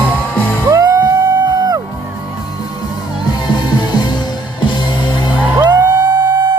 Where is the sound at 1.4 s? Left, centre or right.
Right.